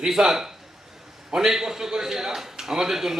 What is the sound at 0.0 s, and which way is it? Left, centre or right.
Speech, centre.